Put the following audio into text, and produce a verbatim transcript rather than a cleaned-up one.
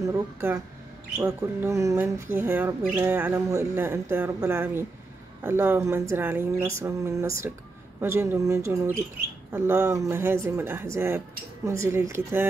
ركع، وكل من فيها يا رب لا يعلمه إلا أنت يا رب العالمين. اللهم انزل عليهم نصرا من نصرك وجند من جنودك. اللهم هازم الأحزاب، منزل الكتاب.